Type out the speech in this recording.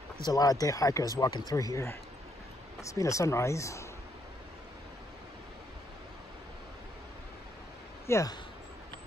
There's a lot of day hikers walking through here. Speaking of sunrise. Yeah.